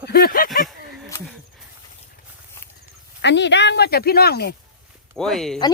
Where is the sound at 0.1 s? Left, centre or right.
Left.